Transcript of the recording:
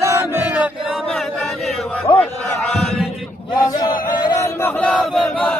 لك يا مهدني وكل عالج يا شاعر المخلاف ما.